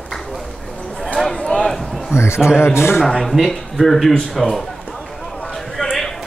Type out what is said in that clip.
Nice catch. Number 9, Nick Verduzco.